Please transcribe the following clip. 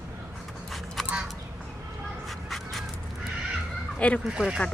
এরকম করে কাটবো।